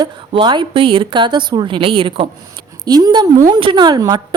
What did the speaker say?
வாய்ப்பு இருக்காத சூழ்நிலை இருக்கும். இந்த 3 நாள் மட்டும்.